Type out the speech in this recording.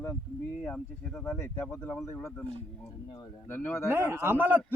तुम्ही आमच्या शेतात आले त्याबद्दल आम्हाला एवढा धन्यवाद आहे. नाही, आम्हाला.